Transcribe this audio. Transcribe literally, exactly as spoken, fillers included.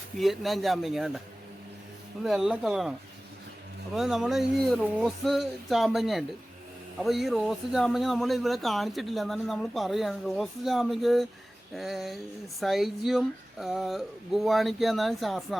Vietnam ചാമ്പങ്ങ കേട്ടോ, വെള്ള കളറാണ്. അപ്പോൾ നമ്മൾ ഈ റോസ് ചാമ്പങ്ങയുണ്ട്. അപ്പോൾ ഈ റോസ് ചാമ്പങ്ങ നമ്മൾ ഇവിടെ കാണിച്ചിട്ടില്ല, എന്നാലും നമ്മൾ പറയുകയാണ്. റോസ് ചാമ്പങ്ങ സൈജിയം ഗുവാണിക്ക എന്നാണ് ശാസ്ത്രം.